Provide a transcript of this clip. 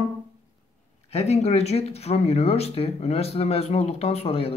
Having graduated from university, üniversitede mezun olduktan sonra ya da